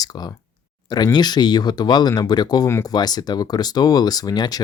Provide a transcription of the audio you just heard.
Раніше її готували на буряковому квасі та використовували свиняче.